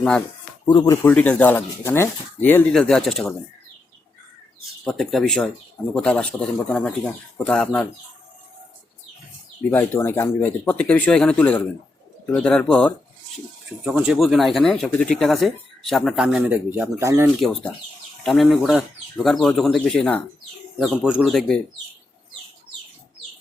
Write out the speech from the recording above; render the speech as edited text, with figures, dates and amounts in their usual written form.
আপনার পুরোপুরি full details দেওয়া লাগবে। এখানে রিয়েল ডিটেলস দেওয়ার চেষ্টা করবেন প্রত্যেকটা বিষয়। আপনি কোথায় বাস করতেছেন, বর্তমানে আপনার ঠিকানা কোথায়, আপনার বিবাহিত নাকি আনবিবাহিত, প্রত্যেকটা বিষয় এখানে তুলে ধরবেন। তুলে ধরার পর যখন সে বুঝবে না এখানে সব কিছু ঠিকঠাক আছে, সে আপনার টাইম লাইনে দেখবে যে আপনার টাইম লাইন কী অবস্থা। টাইম লাইনে ঢোকার পর যখন দেখবে সে না এরকম পোস্টগুলো দেখবে।